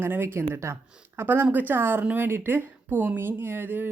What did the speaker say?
അങ്ങനെ വെക്കുന്നത് കേട്ടോ. അപ്പോൾ നമുക്ക് ചാറിന് വേണ്ടിയിട്ട് പൂമീൻ.